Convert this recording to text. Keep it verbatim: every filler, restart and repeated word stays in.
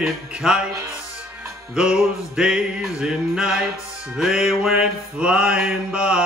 Kites, those days and nights, they went flying by.